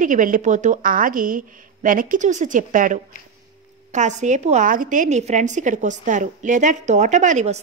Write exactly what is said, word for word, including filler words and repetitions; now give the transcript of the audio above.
తిరిగి వెళ్ళిపోతూ ఆగి వెనక్కి చూసి చెప్పాడు, కాసేపు ఆగితే నీ ఫ్రెండ్స్ ఇక్కడికి వస్తారు, లేదా తోటమాలి వస్తారు.